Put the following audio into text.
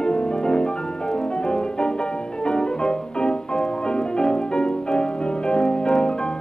(no speech)